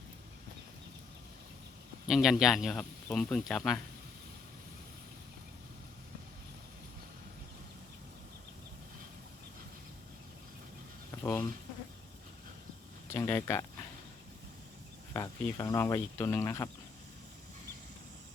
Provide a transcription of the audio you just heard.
ยังยันๆอยู่ครับ ผมเพิ่งจับมา ครับผม จังได้กะ ฝากพี่ฝากน้องไว้อีกตัวหนึ่งนะครับ